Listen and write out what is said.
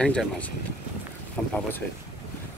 굉장히 많습니다. 한번 봐보세요.